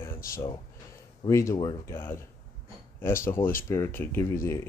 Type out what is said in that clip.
So read the Word of God. Ask the Holy Spirit to give you the